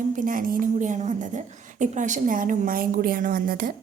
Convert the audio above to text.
പിന്നെ അനിയനും കൂടിയാണ് വന്നത്. ഇപ്രാവശ്യം ഞാനും ഉമ്മായും കൂടിയാണ് വന്നത്.